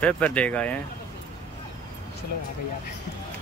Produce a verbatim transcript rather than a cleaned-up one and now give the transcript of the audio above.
Paper देगा ये। चलो आ गए यार।